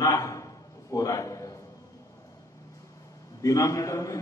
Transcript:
है तो 4 आएगा। डिनोमिनेटर में।